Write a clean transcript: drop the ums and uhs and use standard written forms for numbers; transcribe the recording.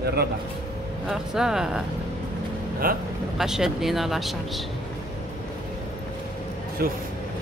الربعة. خصها. ها؟ بقى شاد لينا la charge. شوف.